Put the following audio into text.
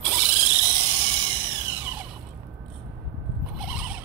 (no speech)